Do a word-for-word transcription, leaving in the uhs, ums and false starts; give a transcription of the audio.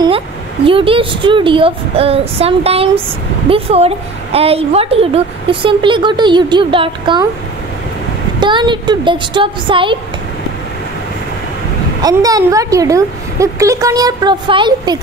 YouTube Studio uh, sometimes before, uh, what you do, you simply go to youtube dot com, turn it to desktop site, and then what you do, you click on your profile picture.